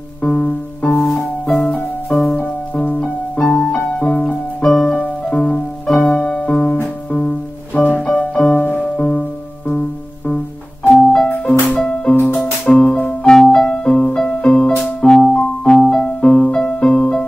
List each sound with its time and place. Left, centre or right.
0.2 s music: centre
0.9 s music: centre
2.3 s music: left
5.9 s music: centre
8.1 s piano: centre
8.5 s music: left
11.2 s music: left
11.8 s music: centre
12.8 s music: left
13.3 s music: centre